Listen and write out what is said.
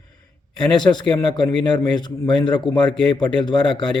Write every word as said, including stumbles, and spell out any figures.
NSS કેમ્પના convener Mahendrakumar કે પટેલ દ્વારા કાર્ય.